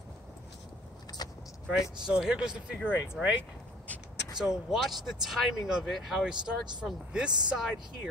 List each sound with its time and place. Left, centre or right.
1.2 s keys jangling: left
1.7 s speech: centre
4.4 s speech: centre